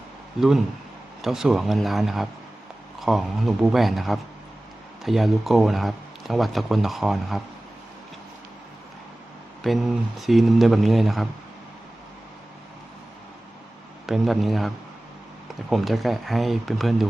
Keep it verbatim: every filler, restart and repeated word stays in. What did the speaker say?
รุ่นเจ้าสัวเงินล้านนะครับ ของหลวงปู่แหวนนะครับทยาลุโกนะครับ จังหวัดสกลนครนะครับ เป็นซีลเดิมๆแบบนี้เลยนะครับ เป็นแบบนี้นะครับ เดี๋ยวผมจะแกะให้เพื่อนๆดู